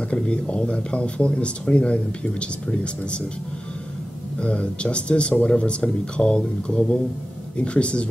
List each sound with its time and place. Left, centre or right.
0.1 s speech: left
4.4 s speech: left